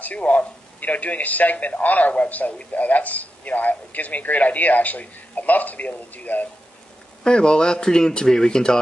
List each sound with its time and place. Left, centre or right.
0.0 s a man's voice: left
7.2 s a man's voice: left